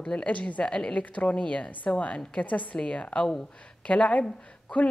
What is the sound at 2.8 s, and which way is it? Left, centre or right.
Speech, left.